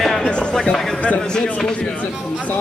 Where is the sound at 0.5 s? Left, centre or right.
Centre.